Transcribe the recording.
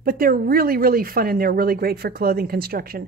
But they're really, really fun and they're really great for clothing construction.